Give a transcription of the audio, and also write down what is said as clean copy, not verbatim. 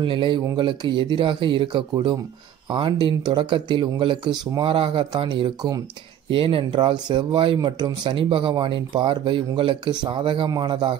சூழ்நிலை உங்களுக்கு எதிராக இருக்கக்கூடும். ஆண்டின் தொடக்கத்தில் உங்களுக்கு சுமாராகத்தான் இருக்கும். ஏனென்றால் செவ்வாய் மற்றும் சனி பகவானின் பார்வை உங்களுக்கு சாதகமானதாக.